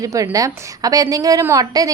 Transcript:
ഇരിപ്പുണ്ട്. അപ്പോൾ എന്തെങ്കിലും ഒരു മുട്ട.